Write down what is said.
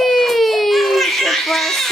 ¿Qué pasó?